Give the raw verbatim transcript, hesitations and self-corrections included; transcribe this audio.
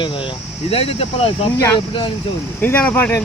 ఇదైతే చెప్పాలి, ఎప్పటి నుంచో ఉంది. ఇదే పాట.